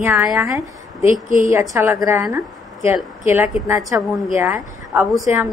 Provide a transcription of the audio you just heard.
आया है, देख के ही अच्छा लग रहा है ना, केला कितना अच्छा भून गया है। अब उसे हम।